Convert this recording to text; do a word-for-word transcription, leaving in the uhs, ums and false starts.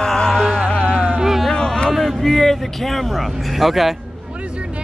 Now I'm gonna B A the camera. Okay. What is your name?